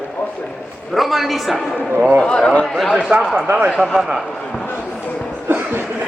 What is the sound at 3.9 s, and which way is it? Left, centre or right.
Speech, centre.